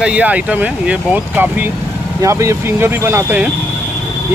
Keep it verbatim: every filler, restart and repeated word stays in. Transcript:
ये आइटम है, ये बहुत काफ़ी यहाँ पे ये फिंगर भी बनाते हैं।